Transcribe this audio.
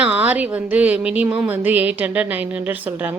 ஆரி வந்து மினிமம் வந்து 800 900 சொல்கிறாங்க.